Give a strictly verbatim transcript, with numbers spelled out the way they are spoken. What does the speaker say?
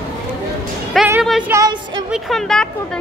But anyways, guys, if we come back, we're gonna